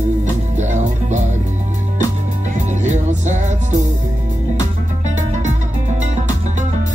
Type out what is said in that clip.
Down by me and hear my sad story.